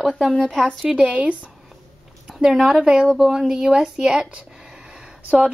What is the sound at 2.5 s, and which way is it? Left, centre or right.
A woman's voice, centre.